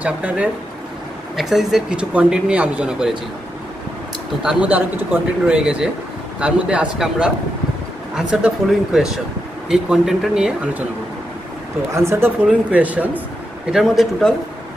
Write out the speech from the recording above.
চ্যাপ্টারের এক্সারসাইজের কিছু কন্টেন্ট নিয়ে আলোচনা করেছি। তো তার মধ্যে আরও কিছু কন্টেন্ট রয়ে গেছে। তার মধ্যে আজকে আমরা answer the following question এই কন্টেন্টটা নিয়ে আলোচনা করব। তো answer the following questions, এটার মধ্যে টোটাল